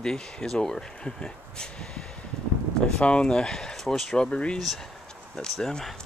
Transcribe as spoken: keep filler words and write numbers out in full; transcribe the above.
Day is over. I found uh, four strawberries. That's them.